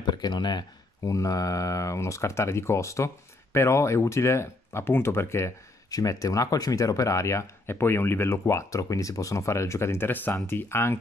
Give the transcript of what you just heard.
Perché non è uno scartare di costo, però è utile appunto perché ci mette un'acqua al cimitero per aria e poi è un livello 4, quindi si possono fare le giocate interessanti.